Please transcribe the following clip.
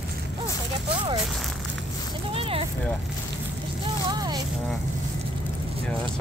Oh, they got flowers in the winter. Yeah. They're still alive. Yeah, that's.